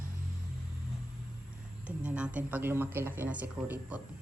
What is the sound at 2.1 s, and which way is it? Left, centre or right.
Speech, centre.